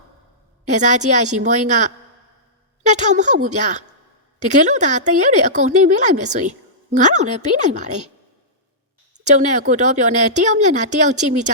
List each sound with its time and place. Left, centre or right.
0.7 s speech: right
9.1 s speech: right